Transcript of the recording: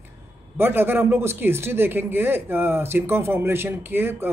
But अगर हम लोग उसकी हिस्ट्री देखेंगे सिनकॉम फॉर्मुलेशन के।